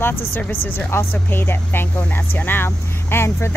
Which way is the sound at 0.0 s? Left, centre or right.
Left.